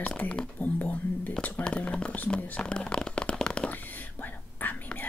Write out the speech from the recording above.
Este bombón de chocolate blanco es muy desagradable. Bueno, a mí me ha